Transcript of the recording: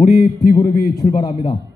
우리 B그룹이 출발합니다.